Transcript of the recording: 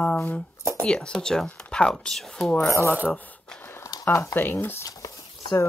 Yeah, such a pouch for a lot of things. So.